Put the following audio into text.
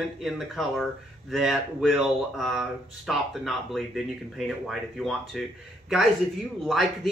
In the color that will stop the Knotbleed. Then you can paint it white if you want to. Guys, if you like